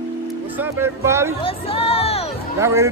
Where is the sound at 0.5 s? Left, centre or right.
Centre.